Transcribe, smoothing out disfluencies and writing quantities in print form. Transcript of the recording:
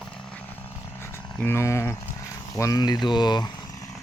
ಇನ್ನು ಒಂದಿದು.